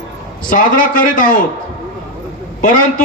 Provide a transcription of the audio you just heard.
साजरा करीत आहोत, परंतु.